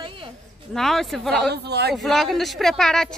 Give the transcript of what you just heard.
Não, esse vlog, o vlog nos preparativos.